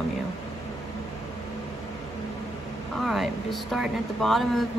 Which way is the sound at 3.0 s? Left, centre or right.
Centre.